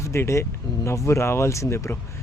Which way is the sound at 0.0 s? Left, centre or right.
Left.